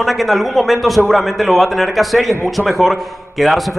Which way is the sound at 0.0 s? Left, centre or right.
Centre.